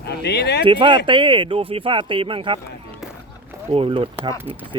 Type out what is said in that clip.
ตีนะ ฟีฟ่าตีดูฟีฟ่าตีมั่งครับ โอ้ยหลุดครับ